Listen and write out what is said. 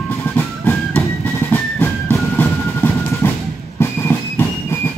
(no speech)